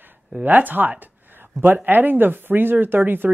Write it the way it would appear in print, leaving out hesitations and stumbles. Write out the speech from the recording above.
That's hot. But adding the Freezer 33